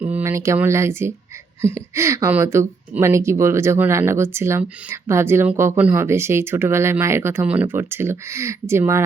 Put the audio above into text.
মানে কেমন লাগছে। আমার তো মানে কি বলবো, যখন রান্না করছিলাম ভাবছিলাম কখন হবে, সেই ছোটোবেলায় মায়ের কথা মনে পড়ছিল যে মা।